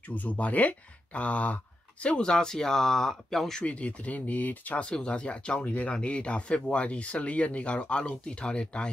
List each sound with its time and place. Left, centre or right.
0.0 s speech: left; by 3.6 s centre
3.6 s speech: left